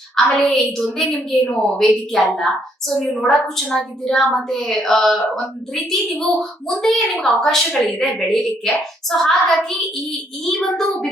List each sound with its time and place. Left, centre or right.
0.3 s a woman's voice: centre